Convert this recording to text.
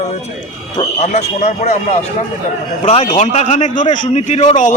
হয়েছে। আমরা শোনার পরে আমরা আসলাম, এটা ফাঁকা। প্রায় ঘন্টাখানেক ধরে সুনীতি রোড।